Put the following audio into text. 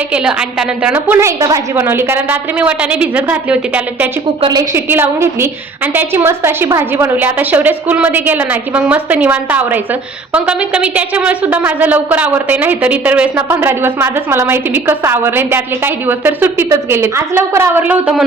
केलं आणि त्यानंतर ना पुन्हा एकदा भाजी बनवली, कारण रात्री मी वाटाणे भिजत घातली होती, त्याला त्याची कुकरला एक शिट्टी लावून घेतली आणि त्याची मस्त अशी भाजी बनवली. आता शौर्य स्कूलमध्ये गेलं ना की मग मस्त निवांत आवरायचं, पण कमीत कमी त्याच्यामुळे सुद्धा माझं लवकर आवरतंय, नाही तर इतर वेळेस ना 15 दिवस माझंच मला माहिती मी कसं आवरले, त्यातले काही दिवस तर सुट्टीतच गेले. आज लवकर आवरलं होतं म्हणून.